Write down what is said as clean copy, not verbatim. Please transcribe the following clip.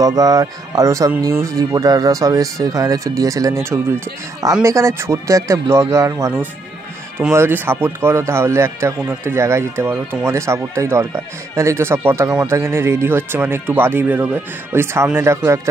Blogger আরও সব news রিপোর্টাররা সব এসছে এখানে দেখছো DSLR নিয়ে ছবি তুলছে। আমি এখানে ছোট্ট একটা ব্লগার মানুষ, তোমরা যদি সাপোর্ট করো তাহলে একটা কোনো একটা জায়গায় যেতে পারো, তোমাদের সাপোর্টটাই দরকার। এখানে দেখছো সব পতাকা মতাকা নিয়ে রেডি হচ্ছে, মানে একটু বাদেই বেরোবে। ওই সামনে দেখো একটা।